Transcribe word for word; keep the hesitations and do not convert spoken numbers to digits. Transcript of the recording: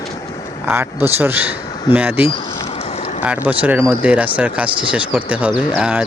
আট বছর মেয়াদি, আট বছরের মধ্যে রাস্তার কাজটি শেষ করতে হবে। আর।